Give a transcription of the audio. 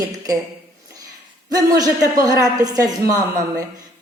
Дітки, ви можете погратися з мамами.